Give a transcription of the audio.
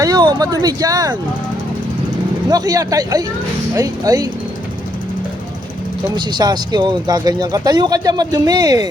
Tayo, madumi dyan. Nokia, tayo. Ay, ay, ay. Ito mo si Sasuke, oh, gaganyan ka. Tayo ka dyan, madumi.